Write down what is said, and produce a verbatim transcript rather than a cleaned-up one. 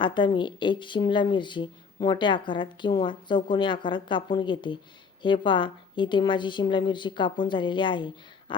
आता मी एक शिमला मिरची मोठ्या आकारात किंवा चौकोनी आकारात कापून घेते. हे पहा, इथे माझी शिमला मिरची कापून झालेली आहे.